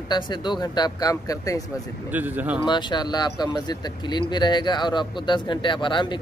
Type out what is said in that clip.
से 2 घंटा आप काम करते हैं इस मस्जिद में, जी, हाँ। तो माशाअल्लाह आपका मस्जिद तक क्लीन भी रहेगा और आपको 10 घंटे आप आराम भी।